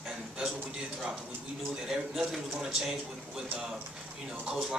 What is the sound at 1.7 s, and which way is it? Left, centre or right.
A man's voice, centre.